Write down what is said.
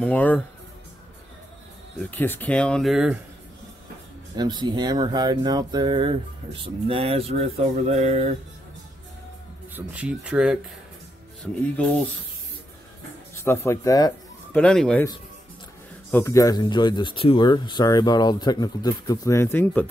More. The Kiss calendar. MC Hammer hiding out there. There's some Nazareth over there. Some Cheap Trick. Some Eagles. Stuff like that. But anyways, hope you guys enjoyed this tour. Sorry about all the technical difficulties and anything, but